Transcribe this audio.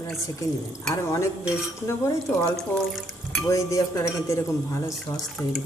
আপনারা ছেঁকে নেবেন। আর অনেক শুকনো বড়ি তো অল্প বই দিয়ে আপনারা কিন্তু এরকম ভালো সস তৈরি।